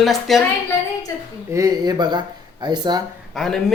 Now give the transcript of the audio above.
नसते. ताईंला नाही विचारते. हे हे बघा ऐसा आणि.